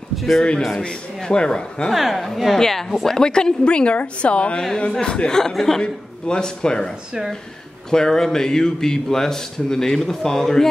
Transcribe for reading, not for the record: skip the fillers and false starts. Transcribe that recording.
Very She's super nice. Sweet, yeah. Clara, huh? Clara, yeah. Yeah, we couldn't bring her, so. I understand. Let me bless Clara. Sure. Clara, may you be blessed in the name of the Father and